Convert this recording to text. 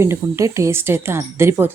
పిండుకుంటే taste అయితే అద్దరిపోతుంది.